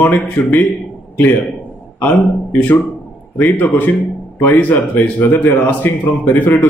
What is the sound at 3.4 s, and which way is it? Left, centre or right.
A man's voice, left.